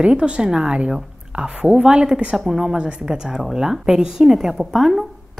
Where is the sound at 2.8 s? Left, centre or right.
Right.